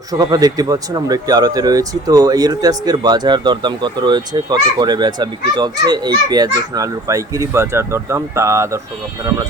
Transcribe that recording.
দর্শক, আপনারা দেখতে পাচ্ছেন আমরা একটি আড়তে রয়েছি। তো এই আড়তে আজকের বাজার দরদাম কত রয়েছে, কত করে বেচা বিক্রি চলছে এই পেঁয়াজ রসুন আলুর পাইকারি বাজার দরদাম, তা দর্শক আপনারা আমরা।